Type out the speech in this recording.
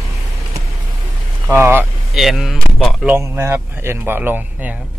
ก็เอ็นเบาะลงนะครับ เอ็นเบาะลงเนี่ยครับ